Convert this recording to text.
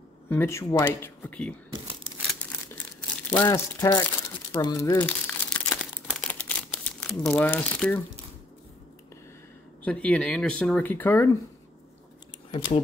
Mitch White rookie. Last pack from this blaster. It's an Ian Anderson rookie card. I pulled